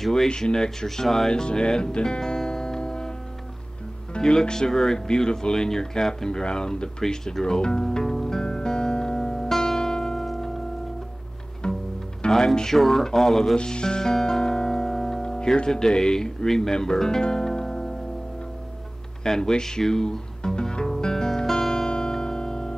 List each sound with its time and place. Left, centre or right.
0.3 s speech: left
1.3 s music: left
4.2 s speech: left
8.0 s music: centre
11.6 s bowed string instrument: left
12.3 s speech: centre
13.6 s speech: left
14.2 s music: centre
15.2 s music: centre
15.5 s speech: left
17.6 s music: centre
19.2 s speech: centre
19.9 s music: centre